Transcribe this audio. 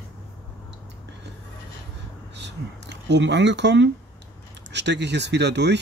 So. Oben angekommen, stecke ich es wieder durch.